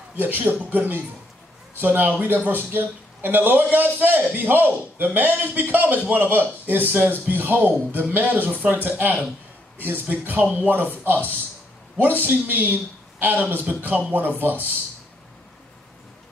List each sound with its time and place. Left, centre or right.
0.1 s a man's voice: right